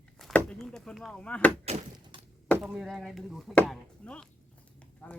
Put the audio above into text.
ได้ยินแต่เพิ่นว่าออกมา ต้องมีแรงอะไรดึงดูดทุกอย่าง เนาะ ถ้าไม่